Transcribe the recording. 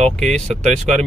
Block के 70 square.